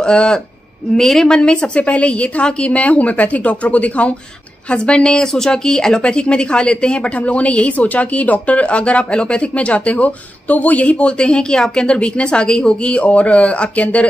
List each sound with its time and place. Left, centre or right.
0.0 s a woman's voice: centre